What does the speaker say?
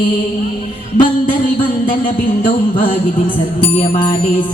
ബന്ദറിൽ Vandana ബിന്ദും വാഹിദിൻ സത്യമാലേ.